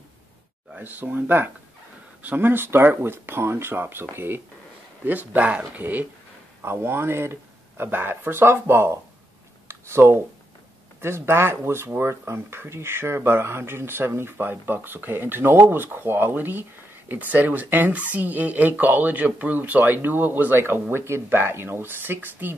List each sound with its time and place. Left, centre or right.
0.7 s speech: right
9.7 s a sound: right
11.0 s speech: right